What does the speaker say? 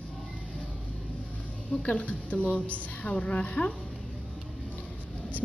وكنقدموه بالصحة والراحة.